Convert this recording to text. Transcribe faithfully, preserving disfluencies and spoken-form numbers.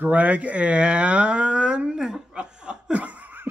Greg and...